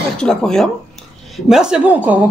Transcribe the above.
Faire tout l'aquarium. Mais là, c'est bon, quoi. On va